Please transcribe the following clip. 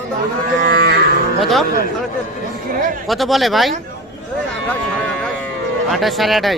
কত কত বলে ভাই? 28, 28.5।